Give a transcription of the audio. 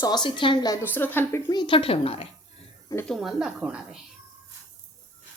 Sauce इथे आणला आहे, दुसरं थालपीठ मी इथं ठेवणार आहे आणि तुम्हाला दाखवणार आहे.